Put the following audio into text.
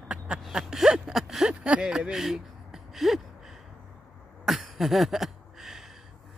Vedi, vedi?